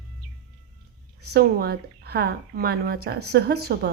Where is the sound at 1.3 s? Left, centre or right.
Right.